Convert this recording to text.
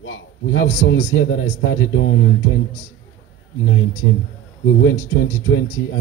We have songs here that I started on in 2019. We went 2020.